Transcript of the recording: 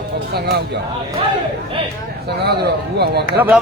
15ဟုတ်ကြ15ဆိုတော့အခုကဟို